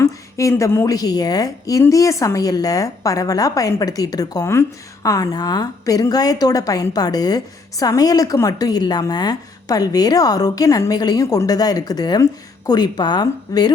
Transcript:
இந்த மூலிகையை இந்திய சமையலில் பரவலாக பயன்படுத்திகிட்டு இருக்கோம். ஆனால் பெருங்காயத்தோட பயன்பாடு சமையலுக்கு மட்டும் இல்லாமல் பல்வேறு ஆரோக்கிய நன்மைகளையும் கொண்டு தான் இருக்குது. குறிப்பாக வெறும்